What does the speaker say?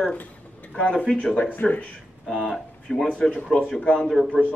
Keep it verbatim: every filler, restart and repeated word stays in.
Calendar features like search. Uh, if you want to search across your calendar, personal.